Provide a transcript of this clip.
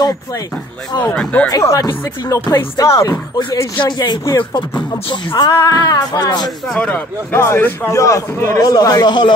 Don't play. Oh, no Xbox 360, no PlayStation. Oh yeah, it's Young Ye here from. Hold up. Hold up.